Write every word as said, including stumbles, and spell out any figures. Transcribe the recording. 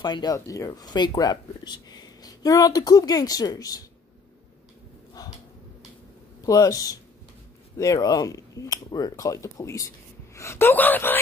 Find out they're fake rappers. They're not the Coop Gangsters. Plus, they're, um, we're calling the police. Go call the police!